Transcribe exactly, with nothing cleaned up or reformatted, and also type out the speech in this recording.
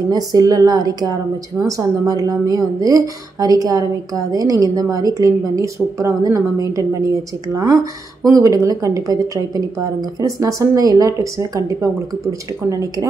செல்லெல்லாம் அரிக்க ஆரம்பிச்சிடும். ஸோ அந்த மாதிரி எல்லாமே வந்து அரிக்க ஆரம்பிக்காது. நீங்கள் இந்த மாதிரி க்ளீன் பண்ணி சூப்பராக வந்து நம்ம மெயின்டைன் பண்ணி வச்சுக்கலாம். உங்கள் வீடுங்களை கண்டிப்பாக இதை ட்ரை பண்ணி பாருங்கள் ஃப்ரெண்ட்ஸ். நான் சொன்ன எல்லா டிப்ஸுமே கண்டிப்பாக உங்களுக்கு பிடிச்சிருக்கும்னு நினைக்கிறேன்.